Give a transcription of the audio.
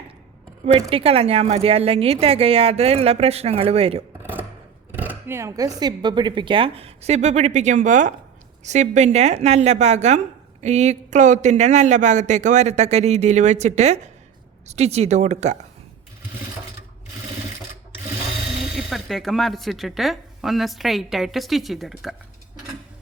വെട്ടിക്കളഞ്ഞാൽ മതി, അല്ലെങ്കിൽ തികയാതെയുള്ള പ്രശ്നങ്ങൾ വരും. ഇനി നമുക്ക് സിബ് പിടിപ്പിക്കാം. സിബ് പിടിപ്പിക്കുമ്പോൾ സിബിന്റെ നല്ല ഭാഗം ഈ ക്ലോത്തിന്റെ നല്ല ഭാഗത്തേക്ക് വരത്തക്ക രീതിയിൽ വെച്ചിട്ട് സ്റ്റിച്ച് ചെയ്ത് കൊടുക്കുക. ഇനി ഇപ്പുറത്തേക്ക് മറിച്ചിട്ടിട്ട് ഒന്ന് സ്ട്രെയിറ്റായിട്ട് സ്റ്റിച്ച് ചെയ്തെടുക്കുക.